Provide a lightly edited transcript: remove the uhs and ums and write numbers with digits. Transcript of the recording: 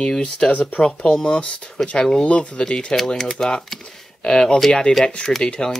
Used as a prop almost, which I love the detailing of that, or the added extra detailing.